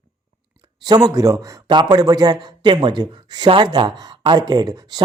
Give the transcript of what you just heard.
સમગ્ર કાપડ બજાર તેમજ શારદા આર્કેડ.